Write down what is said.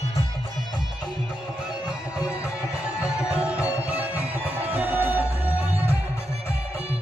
(no speech)